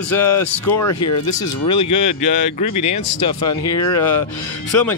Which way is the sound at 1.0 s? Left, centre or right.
Left.